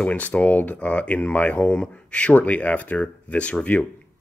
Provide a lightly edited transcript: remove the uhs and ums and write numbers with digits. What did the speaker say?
Installed in my home shortly after this review.